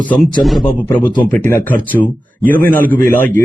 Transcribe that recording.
కోసం చంద్రబాబు ప్రభుత్వం పెట్టిన ఖర్చు 24,700.